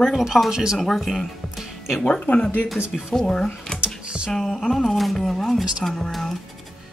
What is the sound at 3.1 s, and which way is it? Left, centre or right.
Speech, left.